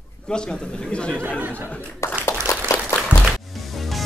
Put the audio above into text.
詳しくなったので以上です。ありがとうございました。